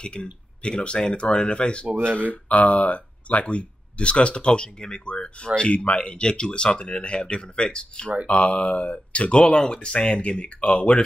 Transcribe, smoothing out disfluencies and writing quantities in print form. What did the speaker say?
Picking up sand and throwing it in the face. What would that be? Like we discussed the potion gimmick where she might inject you with something and have different effects. Right. To go along with the sand gimmick, what if